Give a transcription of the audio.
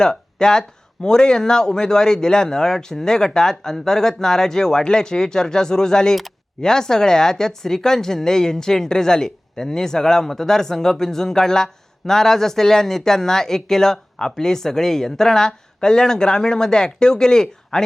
त्यात मोरे यांना उमेदवारी दिल्यानं शिंदे गटात अंतर्गत नाराजी वाढल्याची चर्चा सुरू झाली. या सगळ्या त्यात श्रीकांत शिंदे यांची एंट्री झाली. त्यांनी सगळा मतदारसंघ पिंजून काढला. नाराज असलेल्या नेत्यांना एक केलं, आपली सगळी यंत्रणा कल्याण ग्रामीणमध्ये ॲक्टिव्ह केली आणि